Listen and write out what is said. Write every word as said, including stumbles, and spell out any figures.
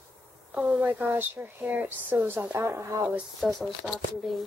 Oh my gosh, her hair is so soft. I don't know how it was so, so soft from being